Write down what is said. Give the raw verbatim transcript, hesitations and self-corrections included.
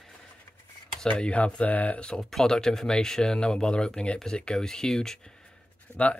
So you have their sort of product information. I won't bother opening it because it goes huge. That